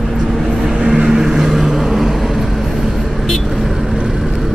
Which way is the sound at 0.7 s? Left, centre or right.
Centre.